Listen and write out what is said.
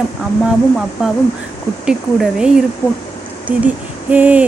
அம்மாவும் அப்பாவும் குட்டி கூடவே இருப்போம். திதி, ஹே.